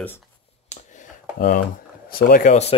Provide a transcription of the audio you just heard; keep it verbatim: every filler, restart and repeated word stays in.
Um, so like I was saying.